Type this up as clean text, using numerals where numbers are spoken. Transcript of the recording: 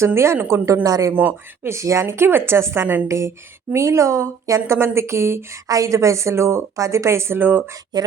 అనుకుంటున్నారేమో. విషయానికి వచ్చేస్తానండి. మీలో ఎంతమందికి 5 పైసలు, 10 పైసలు,